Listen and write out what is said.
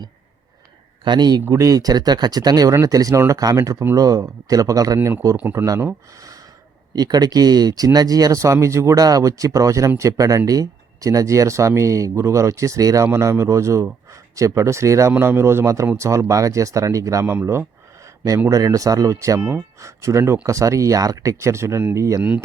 కానీ ఈ గుడి చరిత్ర ఖచ్చితంగా ఎవరైనా తెలిసిన వాళ్ళు కామెంట్ రూపంలో తెలుపగలరని నేను కోరుకుంటున్నాను. ఇక్కడికి చిన్నజీయర్ స్వామీజీ కూడా వచ్చి ప్రవచనం చెప్పాడండి. చిన్నజీయర్ స్వామి గురుగారు వచ్చి శ్రీరామనవమి రోజు చెప్పాడు. శ్రీరామనవమి రోజు మాత్రం ఉత్సవాలు బాగా చేస్తారండి ఈ గ్రామంలో. మేము కూడా 2 సార్లు వచ్చాము. చూడండి ఒక్కసారి ఈ ఆర్కిటెక్చర్ చూడండి ఎంత.